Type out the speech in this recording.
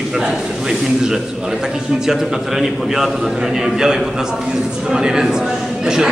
Placówce, tutaj w Międzyrzecu, ale takich inicjatyw na terenie powiatu, na terenie Białej Podlaskiej jest zdecydowanie więcej. To się